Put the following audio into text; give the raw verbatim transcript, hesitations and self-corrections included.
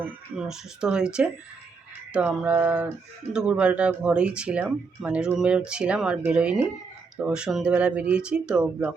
সুস্থ হয়েছে। তো আমরা দুপুরবেলাটা ঘরেই ছিলাম, মানে রুমে ছিলাম, আর বেরোইনি। তো সন্ধেবেলা বেরিয়েছি। তো ব্লগ।